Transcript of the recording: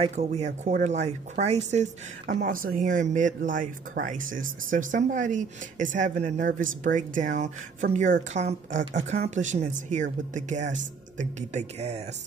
We have quarter life crisis. I'm also hearing midlife crisis. So somebody is having a nervous breakdown from your accomplishments here with the gas.